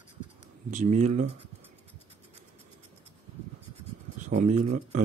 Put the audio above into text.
10 000, 100 000, 1